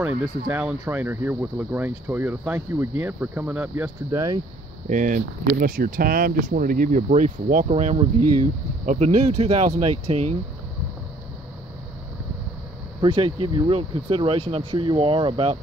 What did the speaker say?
Morning, this is Alan Trainer here with LaGrange Toyota. Thank you again for coming up yesterday and giving us your time. Just wanted to give you a brief walk around review of the new 2018. Appreciate you give you real consideration, I'm sure you are, about